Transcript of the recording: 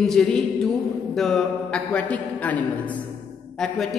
Injury to the aquatic animals. Aquatic.